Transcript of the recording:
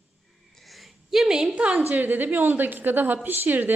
Yemeğim tencerede de bir 10 dakika daha pişirdim.